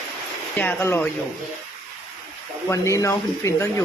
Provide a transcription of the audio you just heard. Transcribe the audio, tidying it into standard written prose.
ยาก็รออยู่ วันนี้น้องฟินฟินต้องอยู่